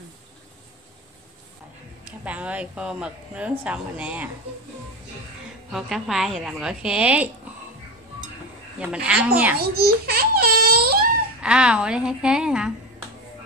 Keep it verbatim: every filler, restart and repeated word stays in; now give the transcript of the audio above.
Các bạn ơi, khô mực nướng xong rồi nè. Khô cá khoai thì làm gỏi khế. Giờ mình ăn nha. À, ngồi đây hái khế hả?